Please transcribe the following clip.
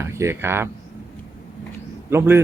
โอเคครับ ร่มรื่น